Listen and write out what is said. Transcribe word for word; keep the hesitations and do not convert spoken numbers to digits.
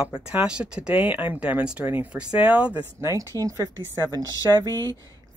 Tasha. Today I'm demonstrating for sale this nineteen fifty-seven Chevy.